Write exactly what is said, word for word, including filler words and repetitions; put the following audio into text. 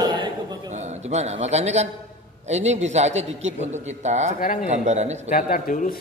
Nah, cuma nah, makanya kan ini bisa aja di keep untuk kita. Sekarang ini gambarannya seperti data dulu.